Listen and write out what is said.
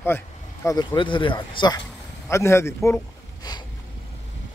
هاي هذه الخريطة اللي عندنا صح. عندنا هذه البولو.